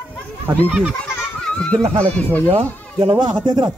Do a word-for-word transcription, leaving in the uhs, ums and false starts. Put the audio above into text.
حبيبي شد لنا حالك شوية. يلا واحد اثنين ثلاث.